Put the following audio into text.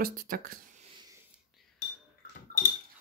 Просто так.